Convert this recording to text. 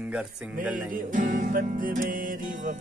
Single मेरी नहीं। उल्फत मेरी।